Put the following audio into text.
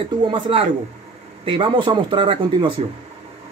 Tubo más largo? Te vamos a mostrar a continuación.